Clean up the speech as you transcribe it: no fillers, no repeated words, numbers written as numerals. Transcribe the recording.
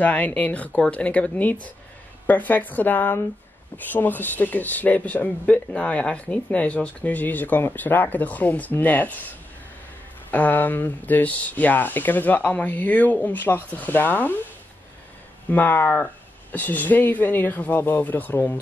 Zijn ingekort en ik heb het niet perfect gedaan. Op sommige stukken slepen ze een beetje. Nou ja, eigenlijk niet. Nee, zoals ik het nu zie, ze raken de grond net. Dus ja, ik heb het wel allemaal heel omslachtig gedaan. Maar ze zweven in ieder geval boven de grond.